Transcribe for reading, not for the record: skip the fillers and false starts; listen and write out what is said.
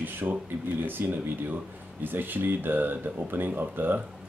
Show, if you can see in the video, is actually the opening of the